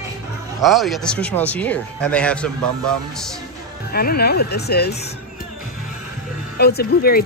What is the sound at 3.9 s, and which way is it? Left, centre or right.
Speech, left.